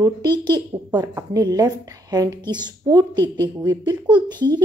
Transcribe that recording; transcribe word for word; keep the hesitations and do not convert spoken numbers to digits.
रोटी के ऊपर अपने लेफ्ट हैंड की सपोर्ट देते हुए बिल्कुल धीरे।